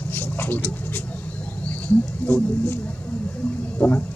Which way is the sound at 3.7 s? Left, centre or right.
Left.